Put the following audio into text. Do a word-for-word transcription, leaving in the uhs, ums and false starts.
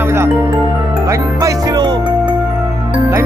Bây giờ đánh bay silo, đánh.